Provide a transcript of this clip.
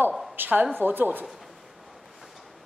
成佛做主。